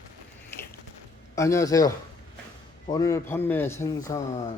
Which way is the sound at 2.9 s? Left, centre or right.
Centre.